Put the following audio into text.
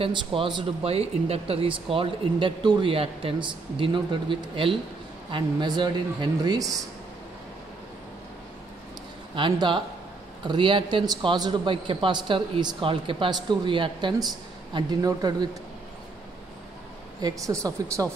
Reactance caused by inductor is called inductive reactance, denoted with L and measured in henries. And the reactance caused by capacitor is called capacitive reactance and denoted with X suffix of